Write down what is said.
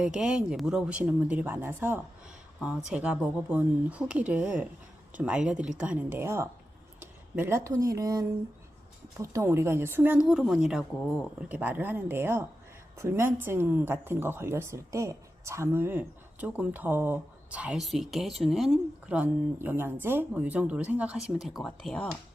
저에게 이제 물어보시는 분들이 많아서 제가 먹어본 후기를 좀 알려드릴까 하는데요. 멜라토닌은 보통 우리가 이제 수면 호르몬이라고 이렇게 말을 하는데요. 불면증 같은 거 걸렸을 때 잠을 조금 더 잘 수 있게 해주는 그런 영양제, 뭐 이 정도로 생각하시면 될 것 같아요.